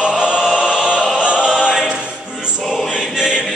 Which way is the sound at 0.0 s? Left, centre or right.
Right.